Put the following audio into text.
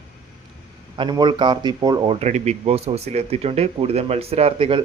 അനുമോൾ കാർത്തി ഇപ്പോൾ already big boss ഹൗസിൽ എത്തിയിട്ടുണ്ട്. കൂടുതൽ മത്സരാർത്ഥികൾ.